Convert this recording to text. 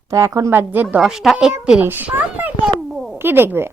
তো এখন বাজছে 10:31। কি দেখবে?